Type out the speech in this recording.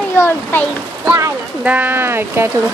โยนไปได้นะ ได้แกถุง